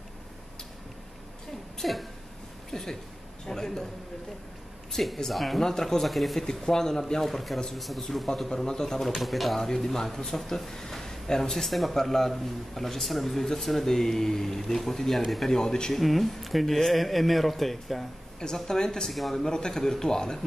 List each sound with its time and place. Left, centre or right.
1.8 s speech: centre
2.7 s speech: centre
4.9 s speech: centre
6.5 s speech: centre
8.5 s speech: centre
9.1 s speech: centre
16.0 s speech: centre
18.4 s speech: centre
19.5 s speech: centre